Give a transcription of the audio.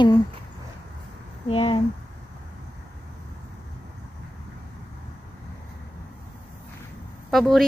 Yan. Paborito.